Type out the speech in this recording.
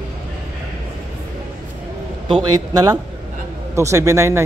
2.8 na lang. 2799.